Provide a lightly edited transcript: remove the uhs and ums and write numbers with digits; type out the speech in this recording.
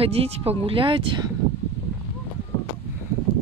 Ходить, погулять.